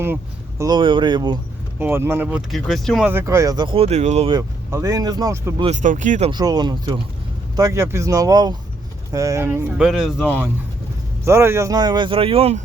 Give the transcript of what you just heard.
Ловив рибу. От, в мене був такий костюм АЗК, я заходив і ловив. Але я не знав, що були ставки, там що воно цього. Так я пізнавав Березань. Зараз я знаю весь район.